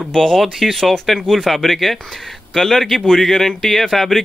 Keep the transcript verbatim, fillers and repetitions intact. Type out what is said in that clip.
बहुत ही soft and cool fabric है, colour की पूरी गारंटी है, फैब्रिक।